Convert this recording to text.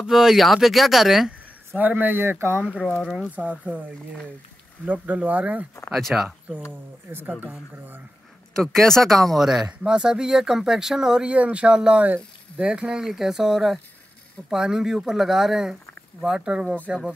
आप यहाँ पे क्या कर रहे हैं? सर मैं ये काम करवा रहा हूँ, साथ ये लोग डलवा रहे हैं। अच्छा। तो इसका काम करवा रहा हूँ। तो कैसा काम हो रहा है? बस अभी ये कंपेक्शन हो रही है, इंशाल्लाह देख लें ये कैसा हो रहा है। तो पानी भी ऊपर लगा रहे हैं, वाटर वो क्या।